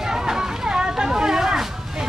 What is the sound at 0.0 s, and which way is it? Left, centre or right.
Hubbub, centre.